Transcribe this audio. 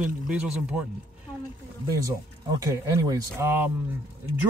Basil's important. Basil. Okay, anyways,